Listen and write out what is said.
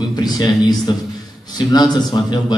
Импрессионистов. В 17 смотрел.